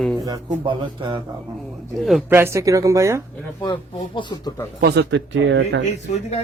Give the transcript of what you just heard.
এটা খুব ভালো একটা জিনিস। প্রাইসটা কিরকম ভাইয়া? এটা 75 টাকা। 75 টাকা। এই সৌদি।